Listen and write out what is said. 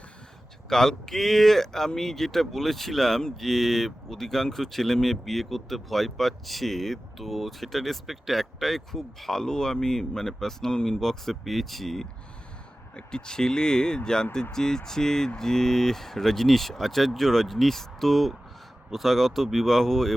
কালকে আমি যেটা বলেছিলাম যে অধিকাংশ ছেলে মেয়ে বিয়ে করতে ভয় পাচ্ছে, তো সেটা রেসপেক্টে একটাই খুব ভালো আমি মানে পার্সোনাল ইনবক্সে পেয়েছি। একটি ছেলে জানতে চেয়েছে যে রজনীশ, আচার্য রজনীশ তো প্রথাগত বিবাহ।